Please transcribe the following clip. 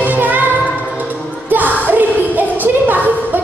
Да, рыбки — это черепахи.